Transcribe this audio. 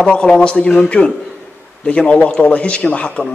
Ado qila olmasligi mumkin, lekin Alloh taolo hech kimning haqqini.